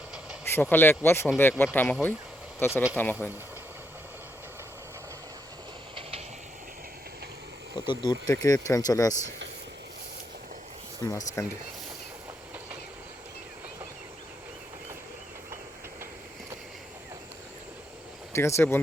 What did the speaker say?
সকালে একবার, সন্ধ্যায় একবার থামা হয়, তাছাড়া থামা হয় না। কত দূর থেকে ট্রেন চলে আসছে মাঝখান দিয়ে। ঠিক আছে।